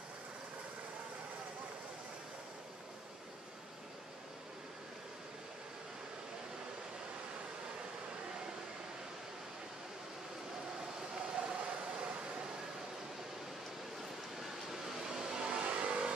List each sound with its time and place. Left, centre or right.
11.3 s a sound: right
15.2 s vehicle: right
15.6 s vehicle: right